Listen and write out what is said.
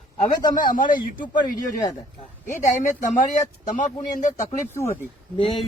હવે તમે અમારે યુટ્યુબ પર વિડીયો જોયા હતા, એ ટાઈમે તમારી આ તમાકુની અંદર તકલીફ શું હતી? મેં.